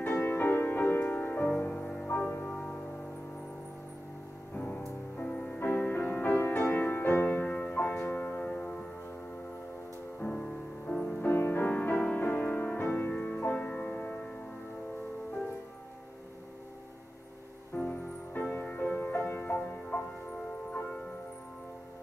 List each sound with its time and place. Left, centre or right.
0.0 s music: left
2.1 s music: left
4.6 s music: left
10.1 s music: left
10.4 s music: centre
11.2 s music: left
11.6 s music: left
17.7 s music: left